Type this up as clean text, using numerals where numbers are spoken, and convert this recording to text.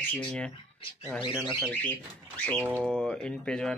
रखी हुई हैं हीरा नस्ल की, तो इन पे जो है।